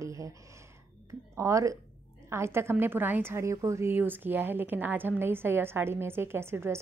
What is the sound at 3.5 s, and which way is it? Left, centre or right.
Speech, right.